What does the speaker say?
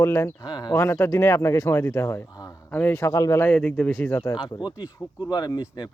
বললেন, হ্যাঁ হ্যাঁ ওখানে তো দিনে আপনাকে সময় দিতে হয়। হ্যাঁ হ্যাঁ। আমি সকালবেলায় এদিক দিয়ে বেশি যাতায়াত করি। আর প্রতি শুক্রবারে মিস নেই।